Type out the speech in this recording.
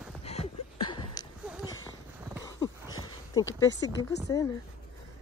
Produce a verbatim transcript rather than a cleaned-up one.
Tem que perseguir você, né?